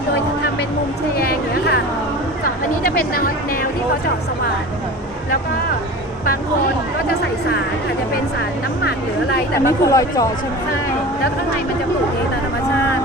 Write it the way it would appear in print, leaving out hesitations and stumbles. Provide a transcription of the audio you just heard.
โดยทำเป็นมุมเชียงอย่างเงี้ยค่ะเจาะอันนี้จะเป็นแนวที่เขาเจาะสว่าน แล้วก็บางคนก็จะใส่สารอาจจะเป็นสารน้ำหมักหรืออะไรแต่ อันนี้คือรอยเจาะใช่ไหม ใช่ แล้วข้างในมันจะปลูกเองตามธรรมชาติ